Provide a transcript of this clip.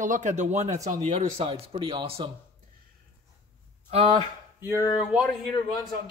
A look at the one that's on the other side. It's pretty awesome. Your water heater runs on